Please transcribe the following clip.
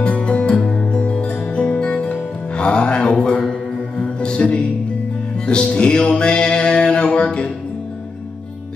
High over the city, the steel men are working.